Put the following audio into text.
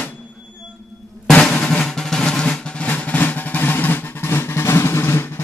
(no speech)